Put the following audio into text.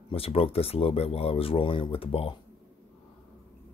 Must have broke this a little bit while I was rolling it with the ball.